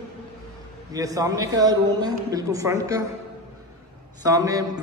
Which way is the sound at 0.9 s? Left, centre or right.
Centre.